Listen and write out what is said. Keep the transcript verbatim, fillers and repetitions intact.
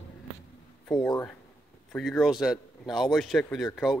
For, for you girls that, now always check with your coach.